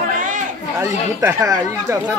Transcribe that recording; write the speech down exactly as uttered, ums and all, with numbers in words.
À, gì cũng ta, gì cho.